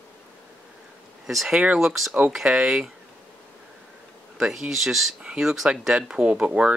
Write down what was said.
His hair looks okay, but he looks like Deadpool, but worse.